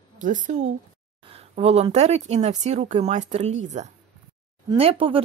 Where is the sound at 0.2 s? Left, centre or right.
Right.